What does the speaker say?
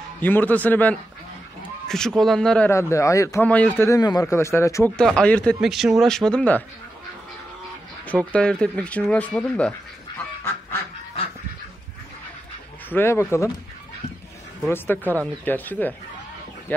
Yumurtasını ben küçük olanlar herhalde tam ayırt edemiyorum arkadaşlar. Ya çok da ayırt etmek için uğraşmadım da. Çok da ayırt etmek için uğraşmadım da. Şuraya bakalım. Burası da karanlık gerçi de.